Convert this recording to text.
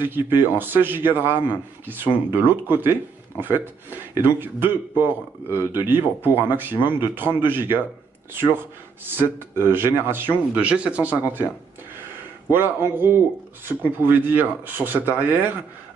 Équipés en 16 Go de RAM qui sont de l'autre côté en fait, et donc deux ports de libre pour un maximum de 32 Go sur cette génération de G751. Voilà en gros ce qu'on pouvait dire sur cet arrière.